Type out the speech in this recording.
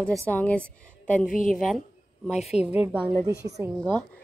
The song is Tanveer Ivan, my favorite Bangladeshi singer.